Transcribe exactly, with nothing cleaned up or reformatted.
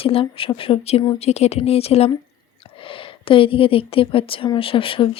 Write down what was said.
ছিলাম, সব সবজি মুবজি কেটে নিয়েছিলাম। তো এদিকে দেখতেই পাচ্ছ আমার সব সবজি।